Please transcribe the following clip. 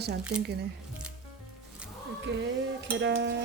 안 땡기네. 이렇게 계란.